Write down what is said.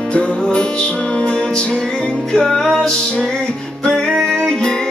的至今可惜背影。